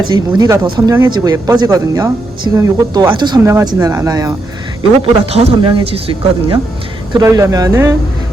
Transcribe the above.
무늬가 더 선명해지고 예뻐지거든요. 지금 이것도 아주 선명하지는 않아요. 이것보다 더 선명해질 수 있거든요. 그러려면은